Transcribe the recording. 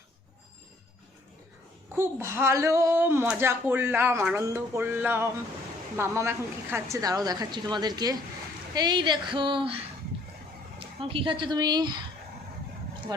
খুব ভালো মজা করলাম, আনন্দ করলাম। মাম্মাম এখন কি খাচ্ছে দাঁড়াও দেখাচ্ছি তোমাদেরকে। এই দেখো, এখন কি খাচ্ছ তুমি?